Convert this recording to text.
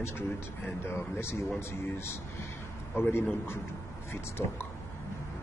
Crude, and let's say you want to use already known crude feedstock.